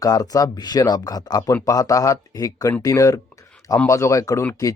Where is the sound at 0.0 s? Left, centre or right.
Left.